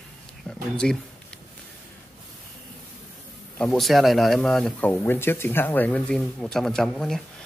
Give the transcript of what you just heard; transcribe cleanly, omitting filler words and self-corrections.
Nguyên zin. Toàn bộ xe này là em nhập khẩu nguyên chiếc chính hãng về, nguyên zin 100% các bác nhé.